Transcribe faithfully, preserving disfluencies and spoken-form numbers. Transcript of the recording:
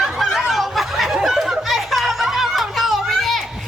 ไอ้ห่ามันเอาของเธอออกไปดิ